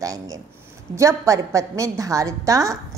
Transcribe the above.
बताएंगे। जब परिपथ में धारिता।